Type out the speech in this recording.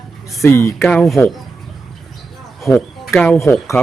496 696 ครับ